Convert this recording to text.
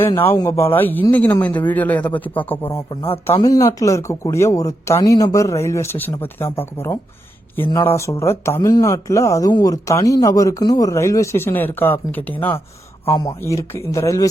நான் உங்கள் பாலா. இன்னைக்கு நம்ம இந்த வீடியோவில் எதை பற்றி பார்க்க போகிறோம் அப்படின்னா, தமிழ்நாட்டில் இருக்கக்கூடிய ஒரு தனிநபர் ரயில்வே ஸ்டேஷனை பற்றி தான் பார்க்க போகிறோம். என்னடா சொல்கிற, தமிழ்நாட்டில் அதுவும் ஒரு தனி நபருக்குன்னு ஒரு ரயில்வே ஸ்டேஷனே இருக்கா அப்படின்னு கேட்டிங்கன்னா, ஆமாம் இருக்குது. இந்த ரயில்வே